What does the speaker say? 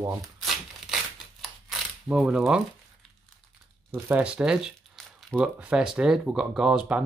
One. Moving along, the first stage, we've got first aid, we've got a gauze.